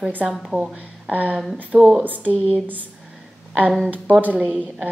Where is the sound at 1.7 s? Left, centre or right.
Right.